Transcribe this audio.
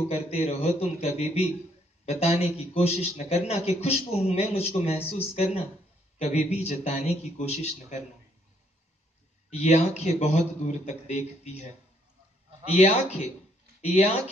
करते रहो तुम कभी भी बताने की कोशिश न करना कि खुशबू हूं मैं, मुझको महसूस करना, कभी भी जताने की कोशिश न करना। ये आंखें बहुत दूर तक देखती है, ये आंखें।